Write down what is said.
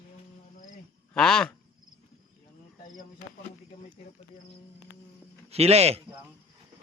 Ha? Yung tayang isa pang hindi kami tira pa diyang Sili.